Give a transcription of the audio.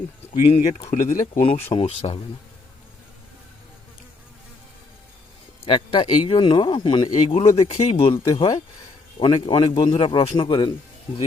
Queen gate খুলে দিলে কোনো সমস্যা হবে না। একটা এই জন্য মানে এইগুলো দেখেই বলতে হয়। অনেক অনেক বন্ধুরা প্রশ্ন করেন যে।